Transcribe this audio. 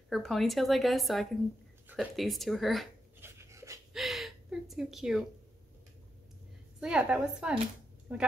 Her ponytails, I guess, so I can clip these to her. They're too cute. So yeah, that was fun.